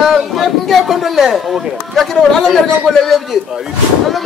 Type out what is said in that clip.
Nke kontoŋ ne. Ka kiro, Ala American ko le webi je.